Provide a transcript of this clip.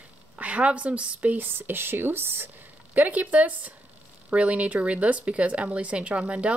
I have some space issues. Gonna keep this. Really need to read this because Emily St. John Mandel.